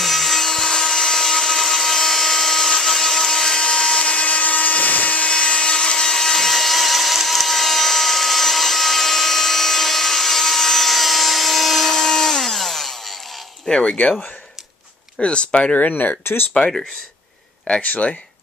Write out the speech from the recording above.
There we go. There's a spider in there. Two spiders, actually.